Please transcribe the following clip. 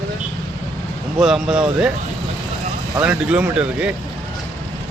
9:50வது, 18 kilometre இருக்குது.